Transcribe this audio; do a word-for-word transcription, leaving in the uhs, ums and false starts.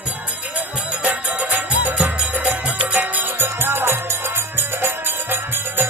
(no speech)